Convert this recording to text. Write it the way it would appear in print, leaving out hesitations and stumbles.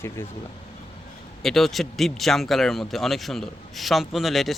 এই ড্রেসগুলো। এটা হচ্ছে ডিপ জাম কালারের মধ্যে, অনেক সুন্দর, সম্পূর্ণ লেটেস্ট।